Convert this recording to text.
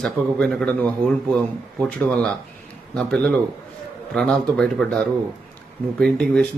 చెప్పకపోయినా కూడా నువ్వు హోల్ పూడ్చడం వల్ల నా పిల్లలు ప్రాణాలతో బయటపడ్డారు. నువ్వు పెయింటింగ్ వేసిన.